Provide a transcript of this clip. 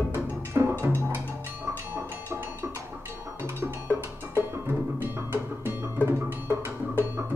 (no speech)